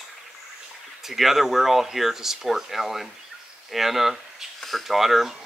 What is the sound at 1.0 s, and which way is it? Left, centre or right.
Speech, centre.